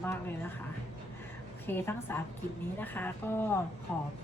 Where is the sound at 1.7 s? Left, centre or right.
Centre.